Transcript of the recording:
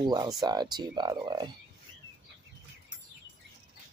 Outside too, by the way.